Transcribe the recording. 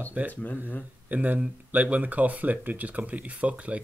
bit. It's mint, yeah. And then, like, when the car flipped, it just completely fucked. Like,